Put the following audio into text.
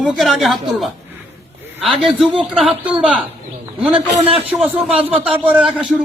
যুবকের আগে হাত তুলবা, আগে যুবকরা হাত তুলবা। মনে করো না 100 বছর বাঁচবা তারপরে রাখা শুরু।